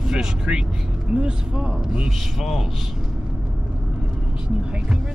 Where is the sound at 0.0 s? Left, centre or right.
Centre.